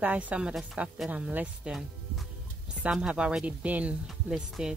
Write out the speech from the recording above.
Guys, some of the stuff that I'm listing, some have already been listed.